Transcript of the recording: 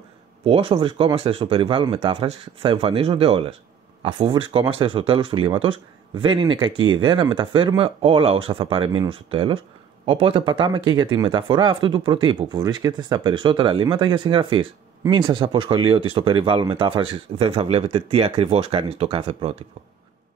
που όσο βρισκόμαστε στο περιβάλλον μετάφρασης θα εμφανίζονται όλες. Αφού βρισκόμαστε στο τέλος του λήμματος, δεν είναι κακή ιδέα να μεταφέρουμε όλα όσα θα παραμείνουν στο τέλος, οπότε πατάμε και για τη μεταφορά αυτού του προτύπου που βρίσκεται στα περισσότερα λήμματα για συγγραφείς. Μην σας απασχολεί ότι στο περιβάλλον μετάφρασης δεν θα βλέπετε τι ακριβώς κάνει το κάθε πρότυπο.